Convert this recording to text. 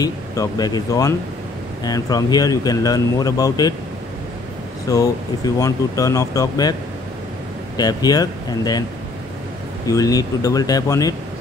TalkBack is on, and from here you can learn more about it. So if you want to turn off TalkBack, tap here and then you will need to double tap on it.